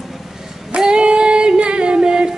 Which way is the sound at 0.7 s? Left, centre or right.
Right.